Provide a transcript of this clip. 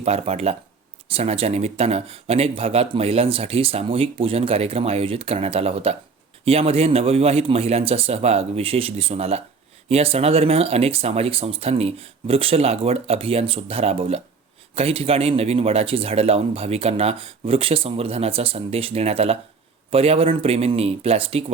पार पाडला. सणाच्या निमित्तानं अनेक भागात महिलांसाठी सामूहिक पूजन कार्यक्रम आयोजित करण्यात आला होता. यामध्ये नवविवाहित महिलांचा सहभाग विशेष दिसून आला. या सणादरम्यान अनेक सामाजिक संस्थांनी वृक्ष लागवड अभियानसुद्धा राबवलं. काही ठिकाणी नवीन वडाची झाडं लावून भाविकांना वृक्ष संवर्धनाचा संदेश देण्यात आला. पर्यावरणप्रेमींनी प्लास्टिक.